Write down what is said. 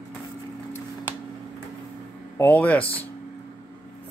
All this.